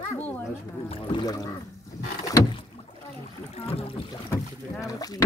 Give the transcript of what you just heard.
वो है ना।